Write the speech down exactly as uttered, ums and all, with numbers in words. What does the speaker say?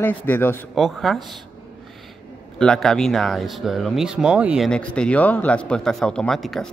De dos hojas. La cabina es lo mismo y en exterior las puertas automáticas.